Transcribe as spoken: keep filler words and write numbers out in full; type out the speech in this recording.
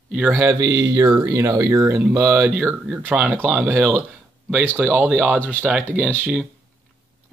You're heavy, you're, you know, you're in mud, you're, you're trying to climb a hill. Basically, all the odds are stacked against you.